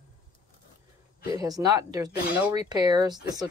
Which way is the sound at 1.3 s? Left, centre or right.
Centre.